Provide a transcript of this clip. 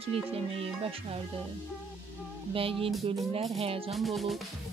Kilitlemeyi başardı. Ve yeni bölümler heyecan dolu.